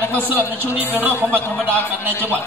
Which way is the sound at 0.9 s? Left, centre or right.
Right.